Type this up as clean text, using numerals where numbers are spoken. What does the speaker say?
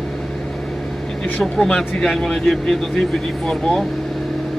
Itt is sok román cigány van egyébként az építőiparban.